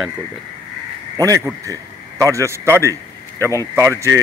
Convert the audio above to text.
করবেন। অনেক ঊর্ধ্বে তার যে স্টাডি এবং তার যে।